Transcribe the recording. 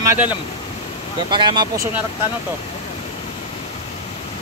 Madalem. Kapakay a maposo na rktano oto.